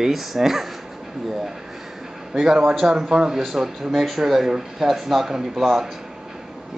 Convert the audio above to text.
Yeah. But you gotta watch out in front of you so to make sure that your path's not gonna be blocked.